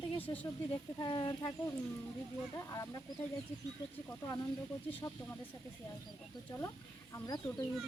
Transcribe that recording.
থেকে শেষ অবধি দেখতে থাকো ভিডিওটা। আর আমরা কোথায় যাচ্ছি, কী করছি, কত আনন্দ করছি, সব তোমাদের সাথে শেয়ার করবো। তো চলো আমরা টোটোয় উঠবো।